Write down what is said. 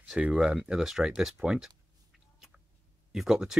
To illustrate this point, you've got the two